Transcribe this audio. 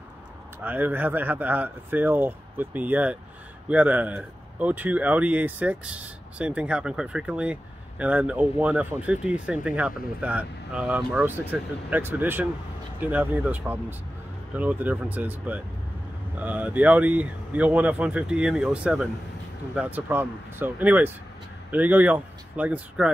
I haven't had that fail with me yet. We had a 02 Audi A6, same thing happened quite frequently. And then 01 F-150, same thing happened with that. Our 06 Expedition didn't have any of those problems. Don't know what the difference is, but the Audi, the 01 F-150, and the 07, that's a problem. So anyways, there you go, y'all. Like and subscribe.